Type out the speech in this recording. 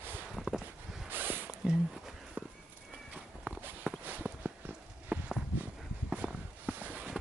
Yan.